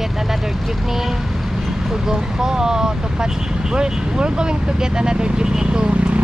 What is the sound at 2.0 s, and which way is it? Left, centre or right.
Speech, centre.